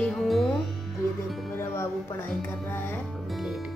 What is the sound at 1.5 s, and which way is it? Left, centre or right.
Speech, left.